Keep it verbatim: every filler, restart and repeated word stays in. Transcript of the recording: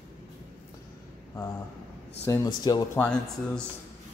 Uh, stainless steel appliances.